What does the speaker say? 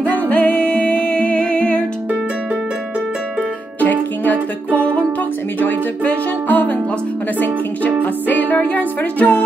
The laird. Checking out the Quantocks, Amy Joy Division oven gloves. On a sinking ship, a sailor yearns for his joy.